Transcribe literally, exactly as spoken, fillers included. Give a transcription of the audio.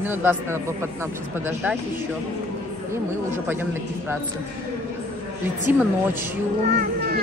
Минут двадцать надо было нам сейчас подождать еще. И мы уже пойдем на регистрацию. Летим ночью.